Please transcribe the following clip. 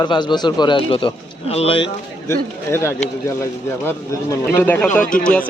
আর 5 বছর পরে আসবো তো। আল্লাহ এর আগে যদি আল্লাহ যদি আবার যদি মন একটু দেখাও তো কি কি আছে।